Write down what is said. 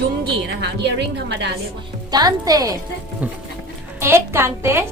ยุงกีนะคะ earring ธรรมดาเรียกว่า กานเต เอ็กกานเต。